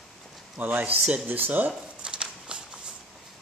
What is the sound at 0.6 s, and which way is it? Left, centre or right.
Speech, right.